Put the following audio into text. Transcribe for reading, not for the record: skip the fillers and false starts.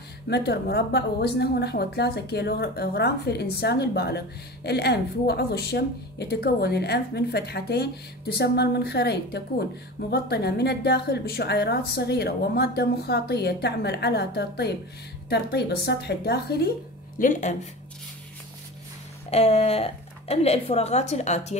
متر مربع، ووزنه نحو 3 كيلو غرام في الإنسان البالغ. الأنف هو عضو الشم، يتكون الأنف من فتحتين تسمى المنخرين، تكون مبطنة من الداخل بشعيرات صغيرة ومادة مخاطية تعمل على ترطيب السطح الداخلي للأنف. املأ الفراغات الآتية.